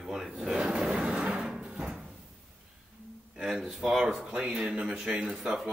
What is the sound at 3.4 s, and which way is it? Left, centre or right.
Speech, centre.